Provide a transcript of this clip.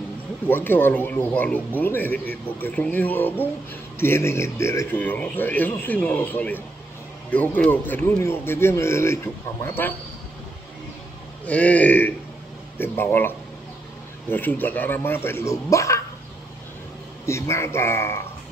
Igual que los balogunes, porque son hijos de Ogún, tienen el derecho. Yo no sé, eso sí no lo sabía. Yo creo que el único que tiene derecho a matar es el Babalá. Resulta que ahora mata el Loba y mata.